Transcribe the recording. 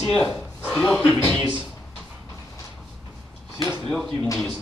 Все стрелки вниз. Все стрелки вниз.